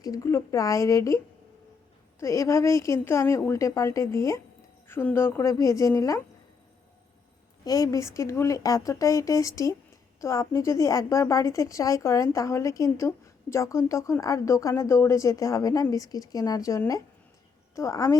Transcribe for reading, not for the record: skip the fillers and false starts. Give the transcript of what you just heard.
বিস্কিটগুলো প্রায় রেডি। তো এভাবেই কিন্তু আমি উল্টে পাল্টে দিয়ে সুন্দর করে ভেজে নিলাম। এই বিস্কিটগুলি এতটাই টেস্টি, তো আপনি যদি একবার বাড়িতে ট্রাই করেন তাহলে কিন্তু যখন তখন আর দোকানে দৌড়ে যেতে হবে না বিস্কিট কেনার জন্যে। তো আমি